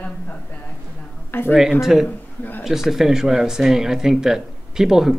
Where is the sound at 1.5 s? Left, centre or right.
Centre.